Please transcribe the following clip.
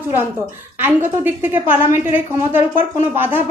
চূড়ান্ত। আইনগত দিক থেকে পার্লামেন্টের এই ক্ষমতার উপর কোনো বাধা।